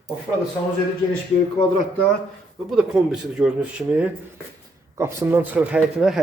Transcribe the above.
Bax, burada sanuzeli geniş bir kvadratda və bu da kombisidir gördüyünüz kimi. Qapısından çıxırıq həyətinə.